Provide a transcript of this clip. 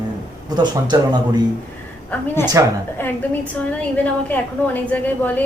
কোথাও সঞ্চালনা করি? আমি না, ইচ্ছা হয় না? একদমই ইচ্ছা হয় না। ইভেন আমাকে এখনো অনেক জায়গায় বলে।